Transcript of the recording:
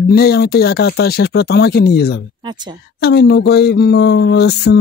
নেই, আমি তো একা, তাই শেষ পর্যন্ত আমাকে নিয়ে যাবে। আচ্ছা। আমি নৌকোয়।